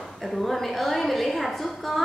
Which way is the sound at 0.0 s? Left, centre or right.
Centre.